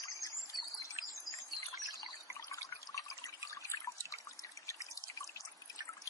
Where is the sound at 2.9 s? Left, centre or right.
Left.